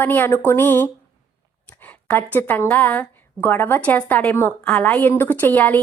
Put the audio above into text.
అని అనుకుని ఖచ్చితంగా గొడవ చేస్తాడేమో. అలా ఎందుకు చెయ్యాలి?